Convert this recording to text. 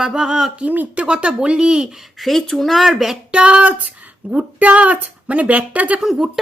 বাবা, কি মিথ্যে কথা বললি! সেই Chunar bad touch good touch, মানে ব্যাড টাচ এখন গুড।